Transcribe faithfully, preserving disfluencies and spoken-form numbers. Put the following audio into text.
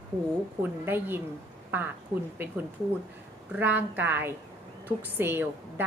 หูคุณได้ยิน ปากคุณเป็นคนพูด ร่างกายทุกเซลล์ได้